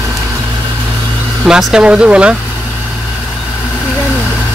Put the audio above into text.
মাছ কেমন দিব না?